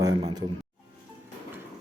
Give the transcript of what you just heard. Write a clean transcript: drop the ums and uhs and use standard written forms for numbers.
Emanet olun.